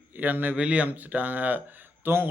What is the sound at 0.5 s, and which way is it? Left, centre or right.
A man's voice, right.